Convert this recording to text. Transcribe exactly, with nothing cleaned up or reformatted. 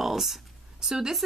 So this